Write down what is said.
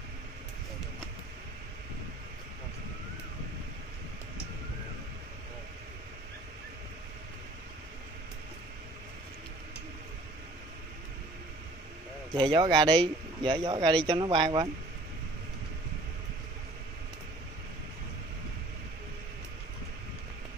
Chè gió ra đi, dở gió ra đi cho nó bay qua.